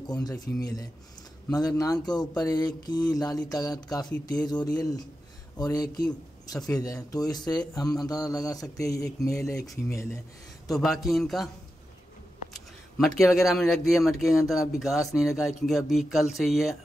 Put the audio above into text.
कौन सा फीमेल है। मगर नाक के ऊपर एक की लाली तादाद काफ़ी तेज़ हो रही है और एक की सफ़ेद है, तो इससे हम अंदाज़ा लगा सकते हैं एक मेल है एक फ़ीमेल है। तो बाकी इनका मटके वगैरह हमने रख दिए, मटके के अंदर अभी घास नहीं लगा है क्योंकि अभी कल से ये।